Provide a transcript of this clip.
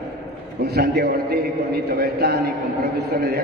Con Santiago Ortiz, con Nito Bestani, con profesores de